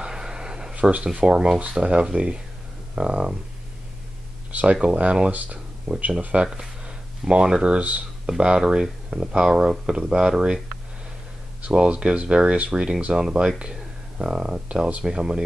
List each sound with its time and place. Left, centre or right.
0.0 s a sound: centre
0.7 s speech: right
1.2 s speech: centre
4.5 s speech: right
5.3 s speech: right
6.2 s speech: centre
11.7 s speech: right